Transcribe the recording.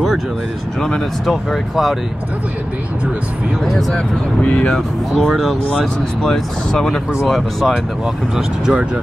Georgia, ladies and gentlemen. It's still very cloudy. It's definitely a dangerous feeling. We have Florida license plates. I wonder if we will have a sign that welcomes us to Georgia.